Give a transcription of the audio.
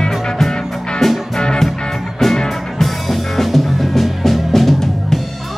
(no speech)